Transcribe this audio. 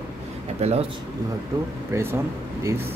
Apple Watch, you have to press on this.